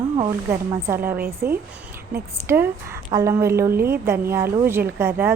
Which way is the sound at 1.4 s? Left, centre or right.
Right.